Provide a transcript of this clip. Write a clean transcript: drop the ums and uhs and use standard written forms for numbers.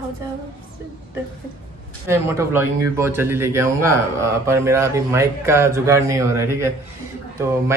मैं moto vlogging भी बहुत जल्दी लेके आऊँगा, पर मेरा अभी माइक का जुगाड़ नहीं हो रहा है, ठीक है। तो माइक।